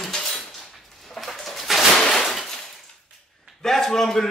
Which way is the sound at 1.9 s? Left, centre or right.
Centre.